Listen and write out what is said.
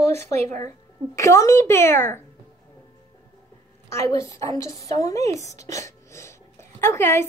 Coolest flavor, gummy bear. I'm just so amazed. Okay.